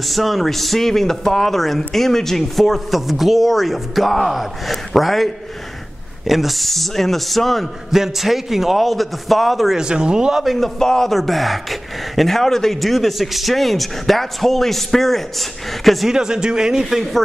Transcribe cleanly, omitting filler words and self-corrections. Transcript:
Son receiving the Father and imaging forth the glory of God, right? And the Son then taking all that the Father is and loving the Father back. And how do they do this exchange? That's Holy Spirit. Because He doesn't do anything for